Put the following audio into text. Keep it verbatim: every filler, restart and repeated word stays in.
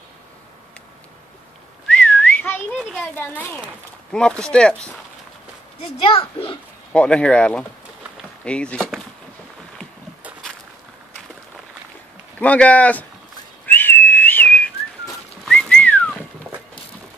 Hey, you need to go down there. Come up the steps. Just jump. Walk down here, Adeline. Easy. Come on, guys.